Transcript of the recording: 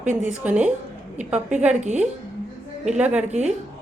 పప్పిని తీసుకొని ఈ పప్పిగాడికి, మిల్లోగాడికి.